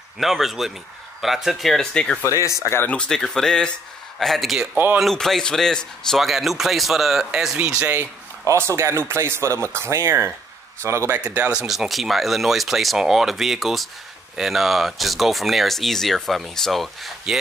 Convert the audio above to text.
Numbers with me. But I took care of the sticker for this. I got a new sticker for this. I had to get all new plates for this. So I got new plates for the SVJ. Also got new plates for the McLaren. So when I go back to Dallas, I'm just gonna keep my Illinois plates on all the vehicles and just go from there. It's easier for me. So yeah.